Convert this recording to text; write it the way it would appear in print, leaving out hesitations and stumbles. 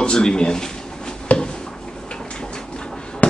子里面。